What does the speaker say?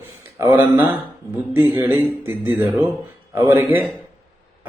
ಅವರನ್ನು ಬುದ್ಧಿ ಹೇಳಿ ತಿದ್ದಿದರು. ಅವರಿಗೆ.